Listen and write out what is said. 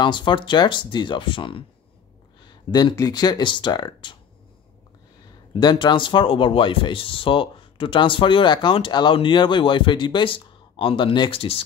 Transfer chats, this option. Then click here start. Then transfer over Wi-Fi. So to transfer your account, allow nearby Wi-Fi device on the next screen.